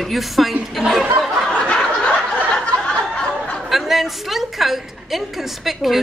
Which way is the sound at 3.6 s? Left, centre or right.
Centre.